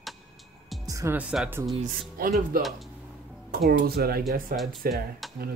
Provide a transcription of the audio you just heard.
It's kind of sad to lose one of the corals that I guess I'd say are one of